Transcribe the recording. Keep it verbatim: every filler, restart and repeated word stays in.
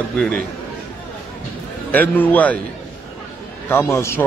Dágbére ẹnu wa yìí, ká máa sọ.